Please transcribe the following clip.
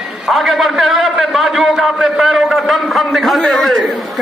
आगे बढ़ते हुए अपने बाजुओं का, अपने पैरों का दम खम दिखाते हुए।